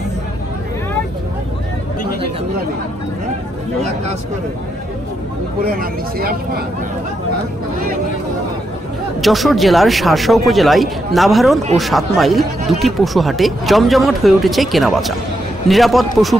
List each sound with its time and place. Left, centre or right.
5.6 s speech: right
9.2 s speech: centre